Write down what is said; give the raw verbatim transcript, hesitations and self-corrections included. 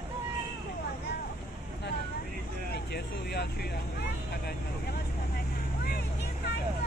那你结束要去拍拍他？要不要去拍拍他？我已经拍过。